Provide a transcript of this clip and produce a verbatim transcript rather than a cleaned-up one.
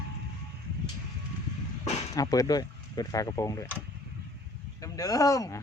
เอาเปิดด้วย เปิดฝากระโปรงด้วย เดิม